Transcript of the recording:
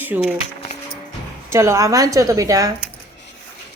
ચલો, આ વાંચો તો બેટા.